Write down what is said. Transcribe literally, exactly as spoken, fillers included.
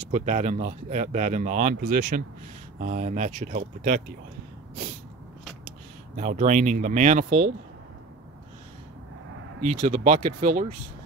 Put that in the, uh, that in the on position, uh, and that should help protect you. Now draining the manifold, each of the bucket fillers.